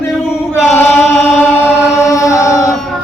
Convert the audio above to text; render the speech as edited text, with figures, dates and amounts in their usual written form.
Uga.